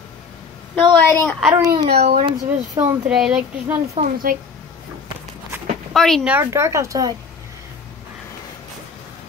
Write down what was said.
No lighting. I don't even know what I'm supposed to film today. Like, there's nothing to film. It's like already dark outside.